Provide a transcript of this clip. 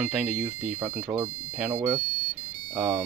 Thing to use the front controller panel with.